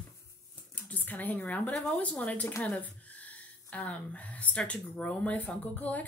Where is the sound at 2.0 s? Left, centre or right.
Left.